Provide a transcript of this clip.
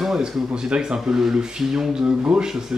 Est-ce que vous considérez que c'est un peu le Fillon de gauche?